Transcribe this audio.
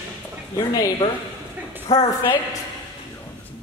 Your neighbor. Perfect.